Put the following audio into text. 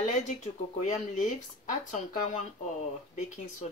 Allergic to cocoyam leaves, add some kawang or baking soda.